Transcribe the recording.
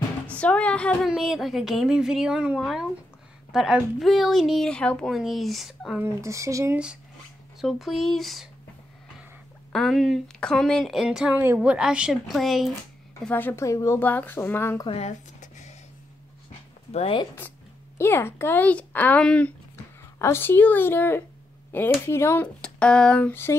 Sorry I haven't made like a gaming video in a while, but I really need help on these decisions. So please comment and tell me what I should play, if I should play Roblox or Minecraft. But yeah, guys, I'll see you later. And if you don't see